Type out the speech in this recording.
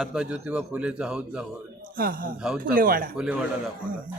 महात्मा ज्योतिबा फुलेचा हौद दाखवला. हां हां हौद. फुलेवाडा. फुलेवाडा दाखवला.